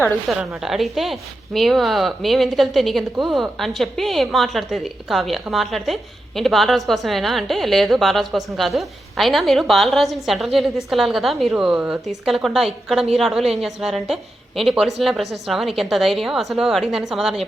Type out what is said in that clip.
అడుగుతారనమాట. అడిగితే మేము ఎందుకు వెళ్తే నీకెందుకు అని చెప్పి మాట్లాడుతుంది కావ్య. మాట్లాడితే ఏంటి బాలరాజు కోసమేనా అంటే, లేదు బాలరాజు కోసం కాదు, అయినా మీరు బాలరాజుని సెంట్రల్ జైలుకి తీసుకెళ్ళాలి కదా, మీరు తీసుకెళ్లకుండా ఇక్కడ మీరు అడవులు ఏం చేస్తున్నారంటే, ఏంటి పోలీసులనే ప్రశ్నిస్తున్నావా, నీకు ఎంత ధైర్యం, అసలు అడిగిందని సమాధానం.